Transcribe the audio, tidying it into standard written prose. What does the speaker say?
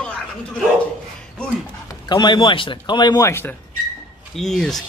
Tá muito grande. Ui. Calma aí, mostra. Calma aí, mostra. Isso.